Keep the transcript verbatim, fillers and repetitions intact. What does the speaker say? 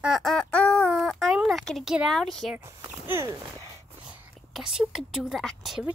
Uh, uh, uh, I'm not gonna get out of here. Mm. I guess you could do the activity.